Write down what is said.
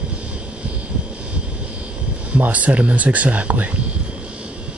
My sentiments exactly.